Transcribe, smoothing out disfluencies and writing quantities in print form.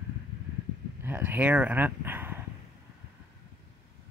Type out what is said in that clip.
It has hair in it.